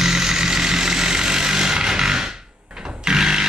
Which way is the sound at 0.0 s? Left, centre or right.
Centre.